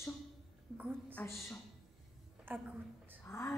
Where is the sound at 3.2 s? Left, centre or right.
Centre.